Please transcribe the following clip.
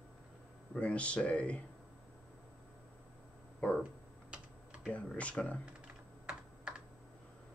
We're going to say, or yeah, we're just going to